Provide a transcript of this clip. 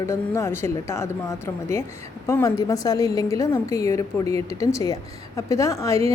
ഒന്നും ആവശ്യമില്ല കേട്ടോ, അത് മാത്രം മതിയേ. അപ്പോൾ മന്തി മസാല ഇല്ലെങ്കിൽ നമുക്ക് ഈ ഒരു പൊടി ഇട്ടിട്ടും ചെയ്യാം. അപ്പോൾ ഇതാ അരി.